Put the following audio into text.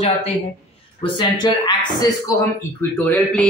जाते हैं। वो सेंट्रल एक्सिस को हम इक्वेटोरियल प्लेन।